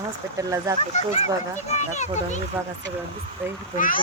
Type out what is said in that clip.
हॉस्पिटलला जातो तोच बघा. आता थोडं हे बघा, सगळं दिसतंय इथून.